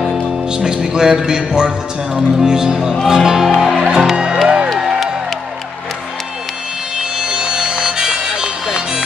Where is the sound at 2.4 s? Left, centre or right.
Centre.